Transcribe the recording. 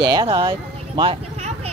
Vẻ thôi. Mời.